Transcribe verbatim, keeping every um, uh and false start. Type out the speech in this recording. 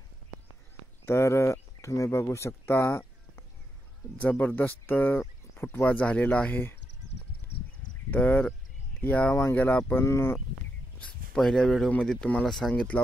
तर तुम्ही बघू शकता, जबरदस्त फुटवा झालेला आहे. तर या वांग्याला आपण पहिल्या व्हिडिओमध्ये तुम्हाला सांगितलं.